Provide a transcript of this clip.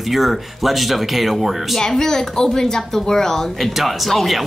Your Legends of Akedo Warriors. Yeah, it really like opens up the world. It does. Oh yeah,